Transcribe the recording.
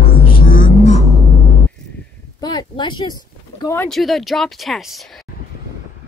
But let's just go on to the drop test.